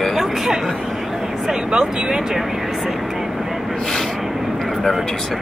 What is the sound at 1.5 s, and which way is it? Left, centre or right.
Speech, right.